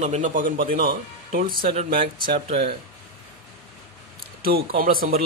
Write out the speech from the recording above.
நம்ம என்ன பார்க்கணும்னு பார்த்தீங்கன்னா, 12th standard maths chapter 2 complex நம்பரில்.